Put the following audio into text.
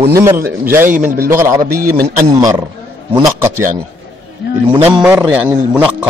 والنمر جاي من باللغة العربية من أنمر، منقط يعني. المنمر يعني المنقط.